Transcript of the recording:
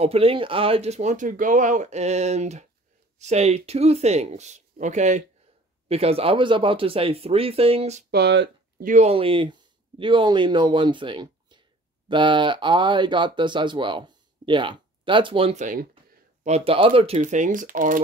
Opening, I just want to go out and say two things, okay? Because I was about to say three things, but you only know one thing. That I got this as well. Yeah, that's one thing. But the other two things are